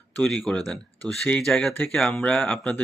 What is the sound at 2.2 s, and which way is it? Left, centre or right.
Speech, left.